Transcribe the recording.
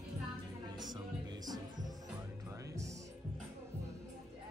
Maybe some basil fried rice.